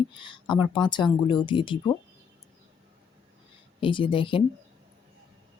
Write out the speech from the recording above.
আমার 5 আঙ্গুলেও দিয়ে দিব। এই যে দেখেন।